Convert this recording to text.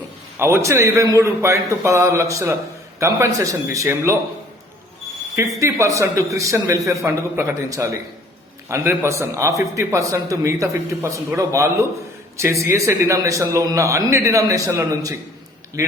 ఆ వచ్చిన 23.16 లక్షల కంపెన్సేషన్ విషయంలో 50% క్రిస్టియన్ వెల్ఫేర్ ఫండ్కు ప్రకటించాలి. 100%. ఆ 50%, మిగతా 50% కూడా వాళ్ళు సిఎస్ఐ డినామినేషన్లో ఉన్న అన్ని డినామినేషన్ల నుంచి.